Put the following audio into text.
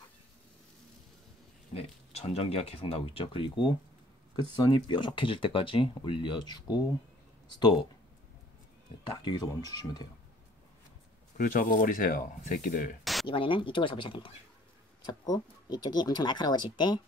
네, 전전기가 계속 나오고 있죠. 그리고 끝선이 뾰족해질 때까지 올려주고 스톱. 네, 딱 여기서 멈추시면 돼요. 그리고 접어버리세요, 새끼들. 이번에는 이쪽을 접으셔야 됩니다. 접고 이쪽이 엄청 날카로워질 때.